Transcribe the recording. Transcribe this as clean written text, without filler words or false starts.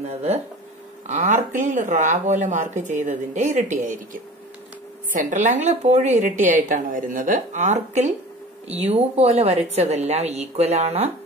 ആർക്കിൽ റാ പോലെ മാർക്ക് ചെയ്തതിന്റെ ഇരട്ടിയായിരിക്കും. സെൻട്രൽ ആംഗിൾ എപ്പോഴും ഇരട്ടിയായിട്ടാണ് വരുന്നത്. ആർക്കിൽ യു പോലെ വരച്ചതെല്ലാം ഈക്വൽ ആണ്.